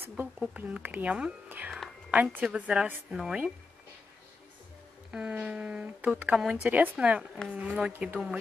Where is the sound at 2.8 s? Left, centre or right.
Centre.